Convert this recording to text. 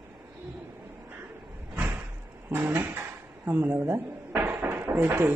അങ്ങനെ നമ്മളിവിടെ വെയിറ്റ്.